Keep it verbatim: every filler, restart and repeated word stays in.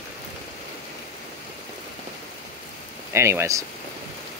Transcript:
Anyways.